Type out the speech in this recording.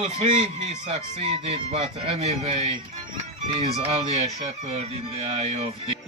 Three, he succeeded, but anyway, he is only a shepherd in the eye of the.